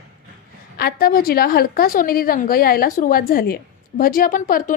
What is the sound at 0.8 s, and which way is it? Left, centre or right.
A woman's voice, left.